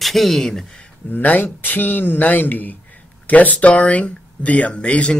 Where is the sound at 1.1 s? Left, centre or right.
Left.